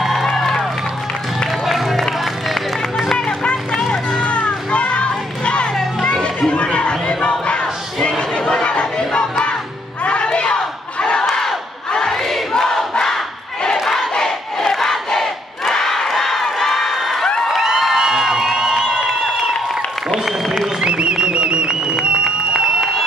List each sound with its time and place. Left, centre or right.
0.0 s run: centre
1.7 s music: centre
3.8 s music: centre
4.2 s music: left
6.2 s chatter: left
7.4 s a sound: left
8.6 s chatter: left
10.0 s music: left
10.5 s battle cry: left
12.1 s crowd: centre
17.6 s a sound: centre
20.8 s a sound: right
22.2 s a sound: right